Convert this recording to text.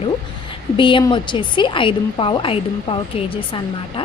బియ్యం వచ్చేసి 5.25 కేజీస్ అనమాట.